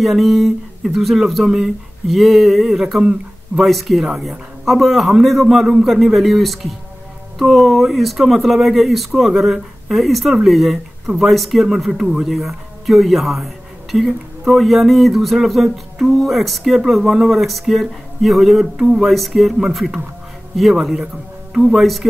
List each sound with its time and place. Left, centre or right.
0.0 s speech: centre